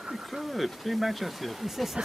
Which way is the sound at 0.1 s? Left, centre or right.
Centre.